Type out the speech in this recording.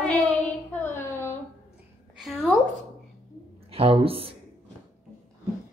Hey, hello. House. House.